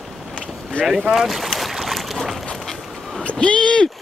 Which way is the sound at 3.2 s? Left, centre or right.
Left.